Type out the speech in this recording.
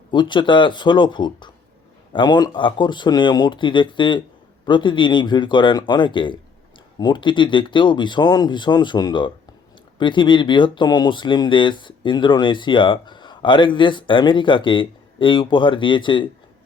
উচ্চতা 16 ফুট। এমন আকর্ষণীয় মূর্তি দেখতে প্রতিদিনই ভিড় করেন অনেকে। মূর্তিটি দেখতেও ভীষণ ভীষণ সুন্দর। পৃথিবীর বৃহত্তম মুসলিম দেশ ইন্দোনেশিয়া আরেক দেশ আমেরিকাকে এই উপহার দিয়েছে।